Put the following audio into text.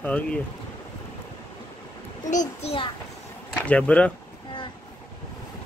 आ गई है। जेबरा। हाँ।